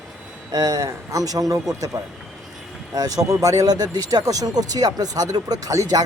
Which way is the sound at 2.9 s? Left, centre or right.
Right.